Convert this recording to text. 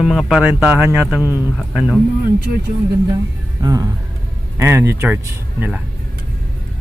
Mga parentahan yatang ano. Ang church, oh, ang ganda. Oo. Ayan yung church nila.